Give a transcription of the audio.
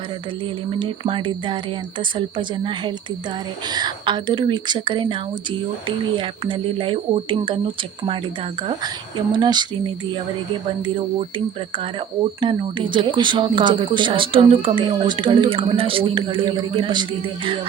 ವಾರದಲ್ಲಿ ಎಲಿಮಿನೇಟ್ ಮಾಡಿದ್ದಾರೆ ಅಂತ ಸ್ವಲ್ಪ ಜನ ಹೇಳ್ತಿದ್ದಾರೆ. ಆದರೂ ವೀಕ್ಷಕರೇ, ನಾವು ಜಿಯೋ ಟಿವಿ ಆ್ಯಪ್ನಲ್ಲಿ ಲೈವ್ ವೋಟಿಂಗನ್ನು ಚೆಕ್ ಮಾಡಿದಾಗ ಯಮುನಾ ಶ್ರೀನಿಧಿ ಅವರಿಗೆ ಬಂದಿರೋ ವೋಟಿಂಗ್ ಪ್ರಕಾರ ವೋಟ್ನ ನೋಡಿದರೆ ನಿಜಕ್ಕೂ ಶಾಕ್ ಆಗುತ್ತೆ. ಅಷ್ಟೊಂದು ಕಮ್ಮಿ ವೋಟ್ಗಳು ಯಮುನಾ ಶ್ರೀನಿಧಿ ಅವರಿಗೆ ಬಂದಿದೆ.